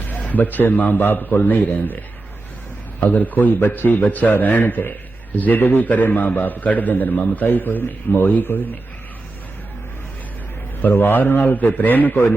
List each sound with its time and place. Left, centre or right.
0.3 s a man's voice: left
3.0 s a man's voice: left
10.8 s a man's voice: left